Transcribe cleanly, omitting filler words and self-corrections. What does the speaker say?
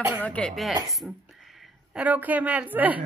Jeg har fået noget galt i halsen. Er du okay, Malte?